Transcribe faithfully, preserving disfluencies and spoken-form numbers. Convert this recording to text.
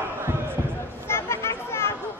Ze hebben echt wel goed.